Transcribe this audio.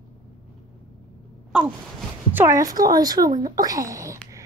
Oh, sorry, I forgot I was filming. Okay.